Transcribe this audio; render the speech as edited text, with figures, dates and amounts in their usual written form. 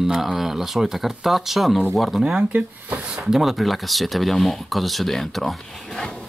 La solita cartaccia, non lo guardo neanche. Andiamo ad aprire la cassetta e vediamo cosa c'è dentro.